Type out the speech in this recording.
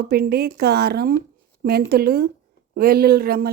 పిండి, కారం, మెంతులు, వెల్లుల్లి రెమ్మలు.